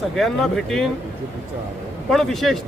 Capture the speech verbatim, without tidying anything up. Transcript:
सगळ्यांना भेटीन, पण विशेष.